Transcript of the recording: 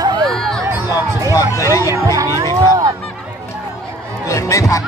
ท่านรองสุนทรเคยได้ยินเพลงนี้ไหมครับ เกิดไม่ทัน